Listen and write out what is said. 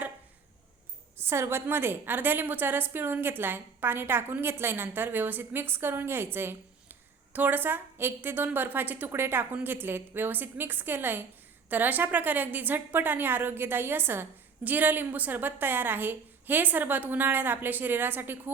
सरबतमध्ये अर्ध्या लिंबूचा रस पिळून घेतला आहे, पाणी टाकून घेतलं आहे, नंतर व्यवस्थित मिक्स करून घ्यायचं आहे. थोडासा 1 ते 2 बर्फाचे तुकडे टाकून घेतलेत, व्यवस्थित मिक्स केलं आहे. तर अशा प्रकारे अगदी झटपट आणि आरोग्यदायी असं जिरं लिंबू सरबत तयार आहे. हे सरबत उन्हाळ्यात आपल्या शरीरासाठी खूप.